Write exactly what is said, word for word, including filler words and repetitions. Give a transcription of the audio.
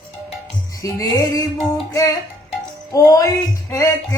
শিবের বুকে ওই থেকে।